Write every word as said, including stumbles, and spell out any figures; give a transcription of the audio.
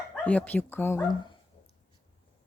Я п'ю каву.